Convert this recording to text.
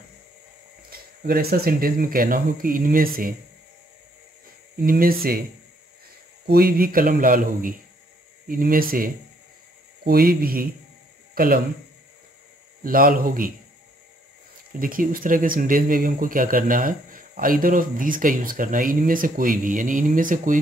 अगर ऐसा सेंटेंस में कहना हो कि इनमें से कोई भी कलम लाल होगी, इनमें से कोई भी कलम लाल होगी, तो देखिए उस तरह के सेंटेंस में भी हमको क्या करना है, either of these का यूज़ करना है। इनमें से कोई भी, यानी इनमें से कोई।